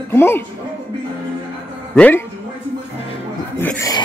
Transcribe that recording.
Come on. Ready?